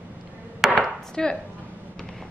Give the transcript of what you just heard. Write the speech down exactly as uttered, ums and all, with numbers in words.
Let's do it.